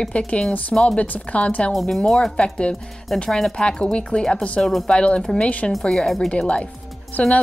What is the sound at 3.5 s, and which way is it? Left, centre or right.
Speech, left.